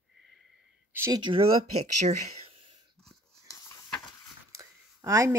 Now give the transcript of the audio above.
She drew a picture. I